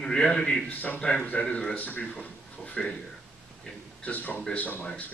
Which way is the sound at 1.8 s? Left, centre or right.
Left.